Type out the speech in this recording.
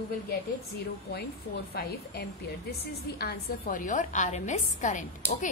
You will get it 0.45 ampere. This is the answer for your RMS current. Okay.